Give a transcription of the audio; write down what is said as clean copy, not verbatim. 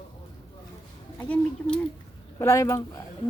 Ayan, medium yan. Wala na ibang.